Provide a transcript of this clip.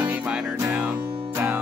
E minor, down, down.